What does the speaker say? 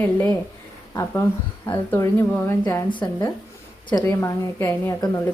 അല്ലേ, അപ്പം അത് തൊഴിഞ്ഞു പോകാൻ ചാൻസ് ഉണ്ട്. ചെറിയ മാങ്ങയൊക്കെ അതിനെയൊക്കെ നുള്ളി.